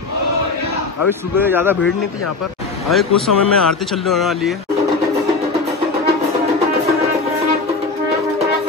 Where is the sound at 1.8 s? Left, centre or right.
Left.